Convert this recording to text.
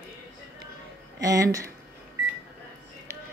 And.